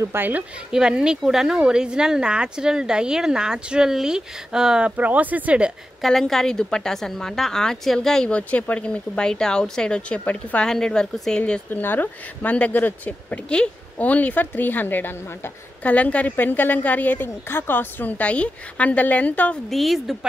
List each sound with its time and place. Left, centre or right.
0.1 s a woman's voice: right
0.7 s a woman's voice: centre
6.0 s a woman's voice: centre
8.3 s a woman's voice: left
11.7 s speech: left
12.4 s speech: left
19.7 s a woman's voice: centre